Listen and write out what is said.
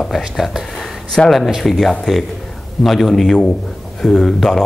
Budapestet. Szellemes vígjáték, nagyon jó darab.